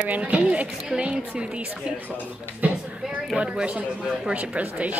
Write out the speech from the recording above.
Can you explain to these people what worship presentation?